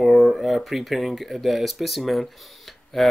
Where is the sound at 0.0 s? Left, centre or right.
Centre.